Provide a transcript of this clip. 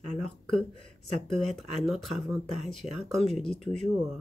Alors que ça peut être à notre avantage, hein. Comme je dis toujours.